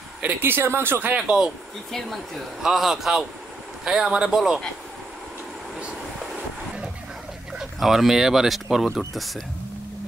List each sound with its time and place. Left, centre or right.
0.4 s speech: right
1.1 s a man's voice: centre
1.9 s a man's voice: centre
7.5 s speech: centre